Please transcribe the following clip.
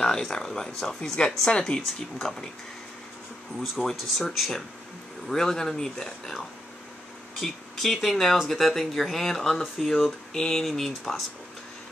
No, he's not really by himself. He's got Centipedes to keep him company. Who's going to search him? You're really going to need that now. Key thing now is get that thing to your hand on the field any means possible.